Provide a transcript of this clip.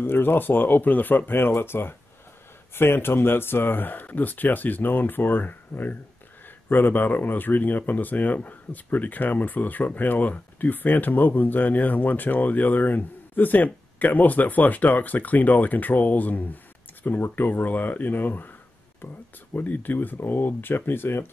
There's also an open in the front panel that's a phantom that's this chassis is known for. I read about it when I was reading up on this amp. It's pretty common for the front panel to do phantom opens on you on one channel or the other. And this amp got most of that flushed out because I cleaned all the controls and it's been worked over a lot, you know. But what do you do with an old Japanese amp?